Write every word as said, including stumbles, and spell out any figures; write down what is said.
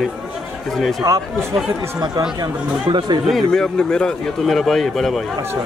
किसी ने ऐसे। आप उस वक्त इस मकान के अंदर मौजूद? थोड़ा सा नहीं, मैं अपने मेरा ये तो मेरा भाई है, बड़ा भाई है। अच्छा।